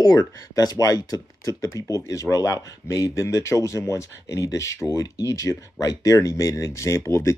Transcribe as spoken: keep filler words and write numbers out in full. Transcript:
That's why he took, took the people of Israel out, made them the chosen ones, and he destroyed Egypt right there. And he made an example of the